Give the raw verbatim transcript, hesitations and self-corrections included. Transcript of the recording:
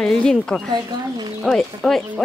Линко. Ой, ой,